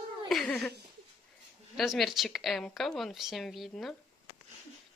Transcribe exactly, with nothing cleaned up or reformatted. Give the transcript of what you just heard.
Размерчик М-ка, вон всем видно.